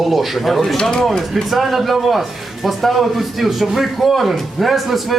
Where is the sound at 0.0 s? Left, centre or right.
Centre.